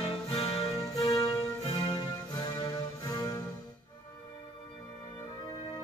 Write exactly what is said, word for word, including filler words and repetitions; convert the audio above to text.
(no speech)